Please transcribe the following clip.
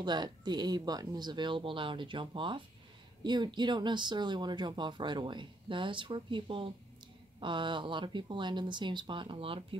That the A button is available now to jump off. You don't necessarily want to jump off right away. That's where a lot of people land in the same spot, and a lot of people